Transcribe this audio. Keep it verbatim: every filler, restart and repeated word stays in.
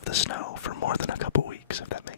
The snow for more than a couple weeks, if that makes